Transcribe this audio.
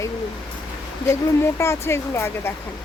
এগুলো যেগুলো মোটা আছে এগুলো আগে দেখান।